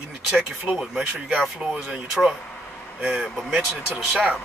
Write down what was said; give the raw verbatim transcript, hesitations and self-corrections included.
You need to check your fluids. Make sure you got fluids in your truck. And but mention it to the shop.